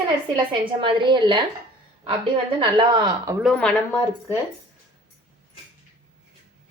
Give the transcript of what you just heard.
அரிசியில் செஞ்ச மாதிரியே இல்லை, அப்படி வந்து நல்லா அவ்வளோ மணமாக இருக்குது.